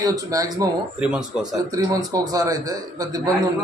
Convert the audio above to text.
Maximum 3 మంత్స్కి ఒకసారి. 3 మంత్స్కి ఒకసారి అయితే పెద్ద ఇబ్బంది ఉండదు.